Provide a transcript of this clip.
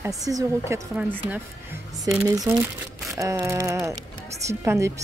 À 6,99 €. C'est maison style pain d'épices.